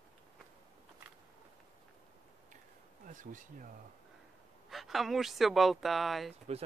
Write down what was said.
А муж все болтает.